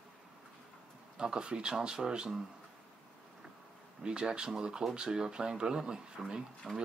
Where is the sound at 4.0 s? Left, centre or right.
Right.